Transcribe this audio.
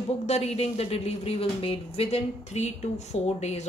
Book the reading, the delivery will made within 3 to 4 days.